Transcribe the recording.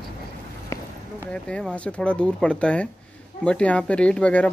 लोग रहते हैं वहाँ से थोड़ा दूर पड़ता है, बट यहाँ पे रेट वगैरह।